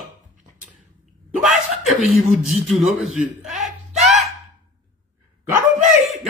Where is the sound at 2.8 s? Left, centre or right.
Centre.